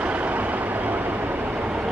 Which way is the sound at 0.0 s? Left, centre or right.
Right.